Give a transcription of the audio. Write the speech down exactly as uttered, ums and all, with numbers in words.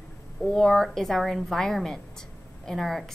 Or is our environment and our